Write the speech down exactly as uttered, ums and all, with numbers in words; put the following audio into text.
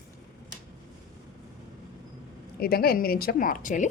ఈ విధంగా ఎనిమిది ఇంచులకు మార్క్ చేయాలి.